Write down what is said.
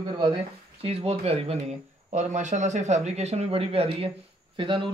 करवा दें, चीज़ बहुत प्यारी बनी है और माशाल्लाह से फैब्रिकेशन भी बड़ी प्यारी है। फिज़ा नूर।